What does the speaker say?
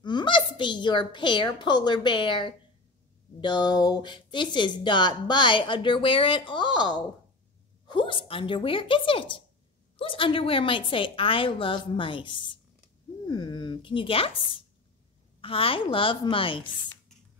Must be your pair, Polar Bear. No, this is not my underwear at all. Whose underwear is it? Whose underwear might say, I love mice? Can you guess? I love mice.